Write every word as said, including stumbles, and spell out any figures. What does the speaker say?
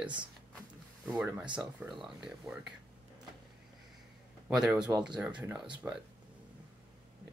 Is rewarded myself for a long day of work. Whether it was well deserved, who knows, but.